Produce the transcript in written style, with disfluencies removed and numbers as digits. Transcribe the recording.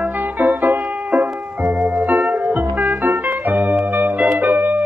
(no speech)